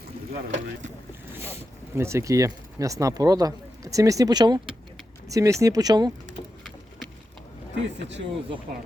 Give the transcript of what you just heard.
Дивіться, які є м'ясна порода. А ці м'ясні по чому? Ці м'ясні по чому? 1000 за пару.